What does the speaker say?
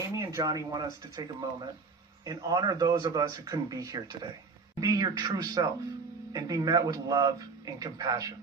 Amy and Johnny want us to take a moment and honor those of us who couldn't be here today. Be your true self and be met with love and compassion.